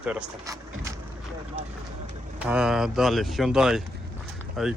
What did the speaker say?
400. Далі Hyundai.